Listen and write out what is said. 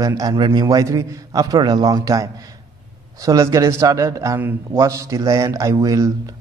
And Redmi Y3 after a long time. So let's get it started and watch till the end. I will